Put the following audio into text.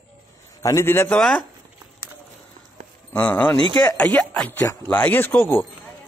అన్నీ తినేస్తావా? నీకే. అయ్యా అయ్యా లాగేసుకోకు.